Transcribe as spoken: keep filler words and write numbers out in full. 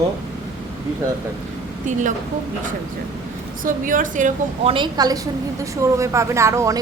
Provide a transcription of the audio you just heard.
বিশ হাজার টাকা। তিন লক্ষ বিশ হাজার। সো ভিউয়ার্স, এরকম অনেক কালেকশন কিন্তু শোরুমে পাবেন, আরও অনেক।